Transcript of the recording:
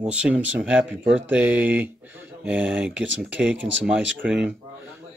We'll sing him some happy birthday and get some cake and some ice cream.